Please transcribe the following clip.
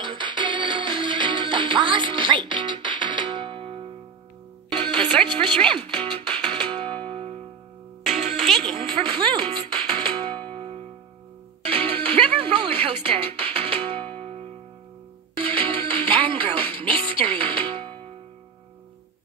The Lost Lake. The Search for Shrimp. Digging for Clues. River Roller Coaster. Mangrove Mystery.